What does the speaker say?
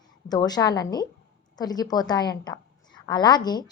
దోషాలన్నీ తొలగిపోతాయంట. అలాగే.